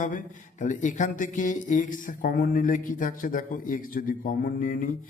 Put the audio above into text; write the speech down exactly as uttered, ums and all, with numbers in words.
হবে। তাহলে এখান থেকে এক্স কমন নিলে কি থাকছে দেখো। এক্স যদি কমন নিয়ে নিই।